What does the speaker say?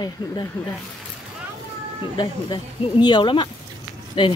Nụ đây, nụ đây. Nụ đây, nụ đây, nụ nhiều lắm ạ. Đây này.